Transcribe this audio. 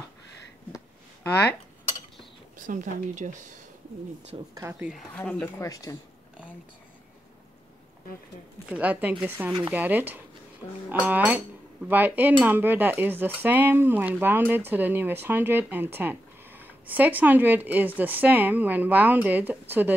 Alright. Sometimes you just need to copy from the question. Okay. Because I think this time we got it. Alright. Write a number that is the same when rounded to the nearest 100 and 10. 600 is the same when rounded to the